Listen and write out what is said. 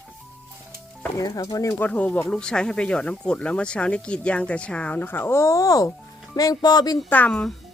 นี่นะคะพ่อนิ่มก็โทรบอกลูกชายให้ไปหยอดน้ำกรดแล้วเมื่อเช้านี้กรีดยางแต่เช้านะคะ โอ้ แมงปอบินต่ำ